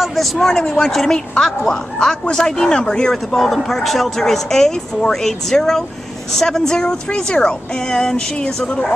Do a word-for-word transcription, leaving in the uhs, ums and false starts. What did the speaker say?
This morning we want you to meet Aqua. Aqua's I D number here at the Baldwin Park Shelter is A four eight zero seven zero three zero, and she is a little